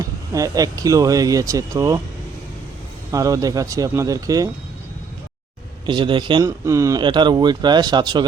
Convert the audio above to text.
1 kilo হয়ে গিয়েছে। তো আরও দেখাচ্ছি আপনাদেরকে। এই যে দেখেন, এটার ওয়েট প্রায় 700।